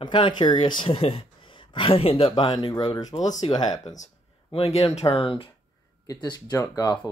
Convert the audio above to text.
I'm kind of curious. Probably end up buying new rotors, but let's see what happens. I'm going to get them turned, get this junk off of